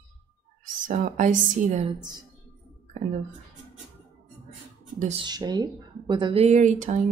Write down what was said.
So I see that it's kind of this shape with a very tiny